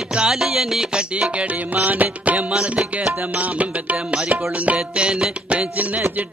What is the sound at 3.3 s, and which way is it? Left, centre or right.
Music, right.